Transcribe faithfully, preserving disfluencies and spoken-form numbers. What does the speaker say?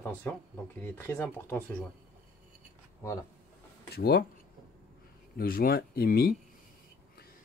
Attention, donc il est très important ce joint. Voilà. Tu vois, le joint est mis.